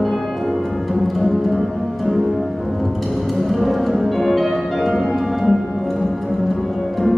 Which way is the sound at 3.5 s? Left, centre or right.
Centre.